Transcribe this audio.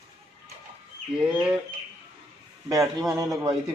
ये बैटरी मैंने लगवाई थी।